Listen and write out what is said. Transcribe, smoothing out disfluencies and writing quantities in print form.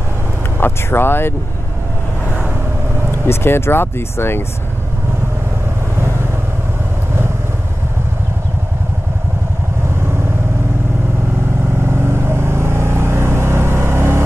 I've tried. You just can't drop these things.